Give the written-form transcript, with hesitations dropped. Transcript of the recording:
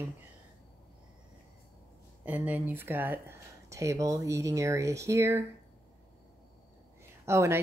And then you've got table, eating area here. Oh, and I